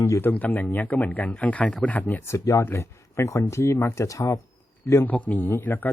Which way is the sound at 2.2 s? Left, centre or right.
Left.